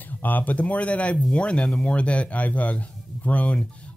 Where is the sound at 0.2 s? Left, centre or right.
Left.